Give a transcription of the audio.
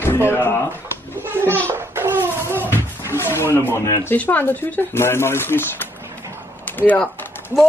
Ja. Fisch. Das wollen wir nicht. Riech mal an der Tüte. Nein, mach ich nicht. Ja.